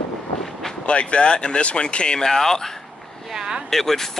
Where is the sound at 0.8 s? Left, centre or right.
Left.